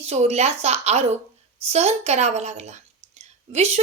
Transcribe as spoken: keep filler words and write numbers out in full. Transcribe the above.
चोरल्याचा आरोप सहन करावा लागला. विश्व.